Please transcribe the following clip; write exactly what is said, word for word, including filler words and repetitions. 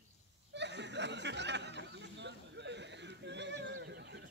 He's normal. He behaves normal.